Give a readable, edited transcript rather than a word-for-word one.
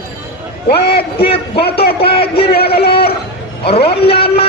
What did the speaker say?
গত কয়েকদিন হয়ে গেল রমজান।